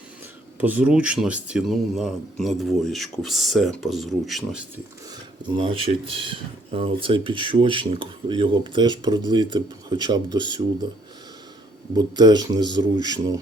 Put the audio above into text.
По зручності, ну, на двоєчку, все по зручності. Значить, цей підщочник, його б теж продлити хоча б до сюди, бо теж незручно.